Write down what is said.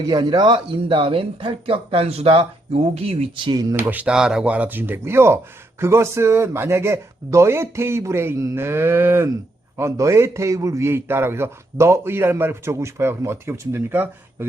아니라 in 다음엔 탈격 단수다. 여기 위치에 있는 것이다 라고 알아두시면 되고요. 그것은 만약에 너의 테이블에 있는 너의 테이블 위에 있다라고 해서 너의라는 말을 붙여보고 싶어요. 그럼 어떻게 붙이면 됩니까? 여기.